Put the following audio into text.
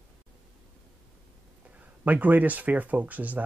My greatest fear, folks, is that